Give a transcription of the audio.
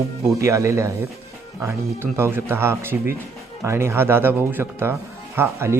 खूप बोटी आलेल्या आहेत आणि इथून पाहू शकता हा अक्षी बीच आणि हा दादा पाहू शकता हा.